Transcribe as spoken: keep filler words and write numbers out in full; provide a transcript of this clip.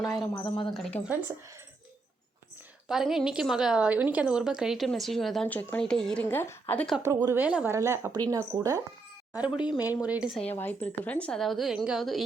மூணாயிரம் மாதம் மாதம் கிடைக்கும் ஃப்ரெண்ட்ஸ். பாருங்கள், இன்றைக்கி மக இன்றைக்கி அந்த ஒரு ரூபாய் கிரெடிட் மெசேஜ் வருதான்னு செக் பண்ணிகிட்டே இருங்க. அதுக்கப்புறம் ஒரு வேளை வரலை அப்படின்னா கூட மறுபடியும் மேல்முறையீடு செய்ய வாய்ப்பு இருக்குது ஃப்ரெண்ட்ஸ். அதாவது எங்காவது.